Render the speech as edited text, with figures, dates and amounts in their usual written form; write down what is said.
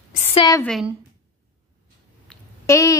7, 8.